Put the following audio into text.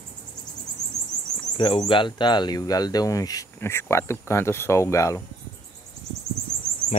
O galo tá ali, o galo deu uns 4 cantos só o galo.